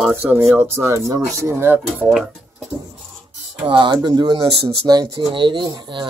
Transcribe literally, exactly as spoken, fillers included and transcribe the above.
Box on the outside. Never seen that before. Uh, I've been doing this since nineteen eighty, and